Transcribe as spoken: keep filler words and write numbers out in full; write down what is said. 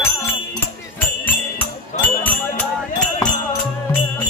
என்று சொல்லி.